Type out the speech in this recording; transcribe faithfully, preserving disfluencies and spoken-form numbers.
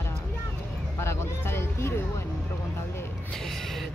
Para, para contestar el tiro y bueno, entró con tablero.